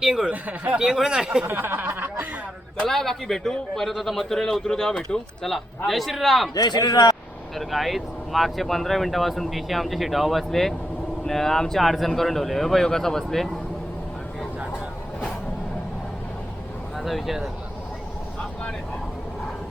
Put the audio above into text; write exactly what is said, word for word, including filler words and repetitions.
टेंगुळ टेंगुळ नाही. चला, बाकी भेटू परत आता मथुरेला उतरू तेव्हा भेटू. चला, जय श्रीराम. जय श्रीराम. तर गाईज, मागच्या पंधरा मिनिटापासून टीसी आमच्या सीटावर बसले न आमची अडचण करून ठेवले. हे बघ, कसा बसले. असा विषय झाला.